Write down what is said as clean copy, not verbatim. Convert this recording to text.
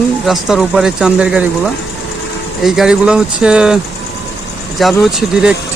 রাস্তার ওপারে চাঁদের গাড়িগুলা, এই গাড়িগুলো হচ্ছে যাবে হচ্ছে ডিরেক্ট।